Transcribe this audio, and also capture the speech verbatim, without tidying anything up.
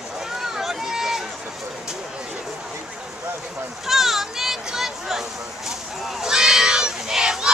Come in, Blue and